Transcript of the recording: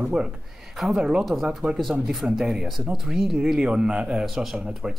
Work. However, a lot of that work is on different areas. It's not really, really on social networking.